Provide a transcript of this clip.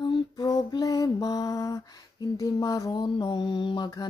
Ang problema, hindi marunong maghanap.